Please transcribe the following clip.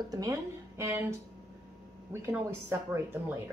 Put them in, and we can always separate them later.